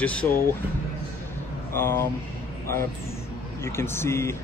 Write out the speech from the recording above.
Just so you can see.